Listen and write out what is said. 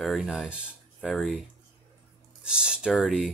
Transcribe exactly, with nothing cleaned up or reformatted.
Very nice, very sturdy.